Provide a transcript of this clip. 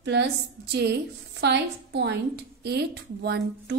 plus j 5.812.